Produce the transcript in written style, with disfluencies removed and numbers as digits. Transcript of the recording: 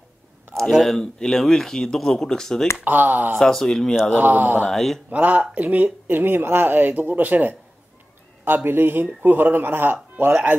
Ilaan wiilkii duqda ku dhegsaday. Saasuu ilmihii adeer ugu noqonaya. Macnaha ilmihii macnaha ay duq u dhashane aab bay leeyihiin, kuwii horena macnaha walaalo caadi.